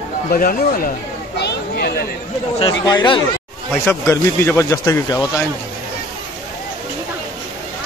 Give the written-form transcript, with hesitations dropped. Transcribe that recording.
बजाने वाला। अच्छा स्पाइरल। भाई साहब गर्मी इतनी ज़बरदस्त है कि क्या बताएं।